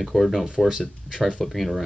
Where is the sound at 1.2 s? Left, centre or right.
Centre.